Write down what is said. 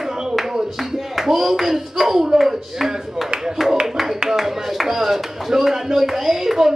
Home, Lord Jesus. Move in school, Lord Jesus. Yes, Lord. Yes. Oh, my God, my God. Lord, I know you're able.